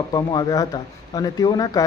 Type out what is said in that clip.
આપવામાં આવ્યા હતા અને તેઓના.